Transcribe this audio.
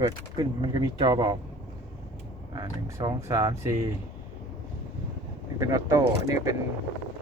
กิดขึ้นมันก็มีจอบอก หนึ่งสองสามสี่ นี่เป็น auto อันนี้ก็เป็น